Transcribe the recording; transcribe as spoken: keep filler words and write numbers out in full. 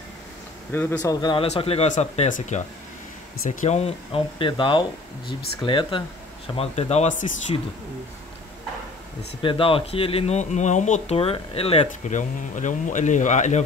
Beleza, pessoal do canal, olha só que legal essa peça aqui, ó. Esse aqui é um, é um pedal de bicicleta chamado pedal assistido. Isso. Esse pedal aqui, ele não, não é um motor elétrico, ele é um, ele é um, ele, ele é